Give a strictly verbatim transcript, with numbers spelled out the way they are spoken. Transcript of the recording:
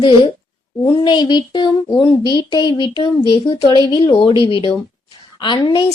உன்னை விட்டும் உன் வீட்டை விட்டும் வெகு தொலைவில் ஓடிவிடும். அன்னை.